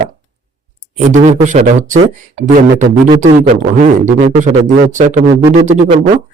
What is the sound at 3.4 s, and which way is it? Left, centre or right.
Speech, right.